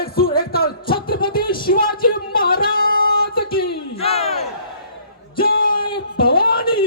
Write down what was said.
एक सूर एक ताल. छत्रपती शिवाजी महाराज की जय. भवानी.